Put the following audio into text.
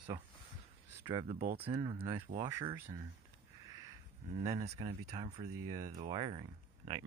So just drive the bolts in with nice washers, and then it's going to be time for the wiring. Nightmare.